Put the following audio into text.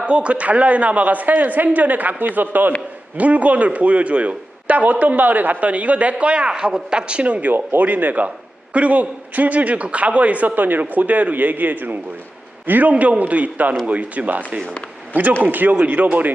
그 달라이라마가 생전에 갖고 있었던 물건을 보여줘요. 딱 어떤 마을에 갔더니 이거 내 거야 하고 딱 치는겨, 어린애가. 그리고 줄줄줄 그 과거에 있었던 일을 그대로 얘기해 주는 거예요. 이런 경우도 있다는 거 잊지 마세요. 무조건 기억을 잃어버리는.